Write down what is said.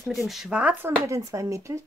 Mit dem Schwarz und mit den zwei Mittel.